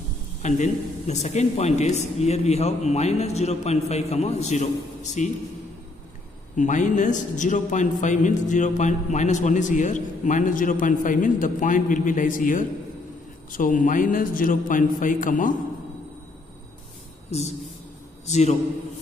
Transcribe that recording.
And then the second point is here we have minus 0.5 comma 0. See, minus 0.5 means 0. Minus 1 is here, minus 0.5 means the point will be lies here. So minus 0.5 comma 0.